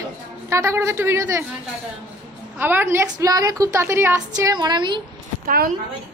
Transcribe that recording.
Tata করে দে একটু ভিডিওতে। আবার নেক্সট ব্লগে খুব তাড়াতাড়ি আসছে মনামি, কারণ।